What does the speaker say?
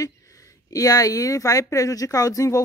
E aí vai prejudicar o desenvolvimento.